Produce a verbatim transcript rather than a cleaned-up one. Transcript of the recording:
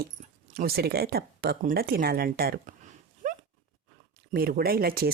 ఉసిరికాయ తప్పకుండా తినాలంటారు. మీరు కూడా ఇలా చేసి.